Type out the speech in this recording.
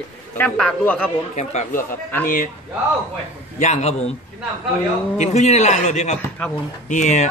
แคมปากลวกครับผม แคมปากลวกครับ อันนี้ย่างครับผม กินคืออยู่ในร้านเลยดีครับ ครับผม นี่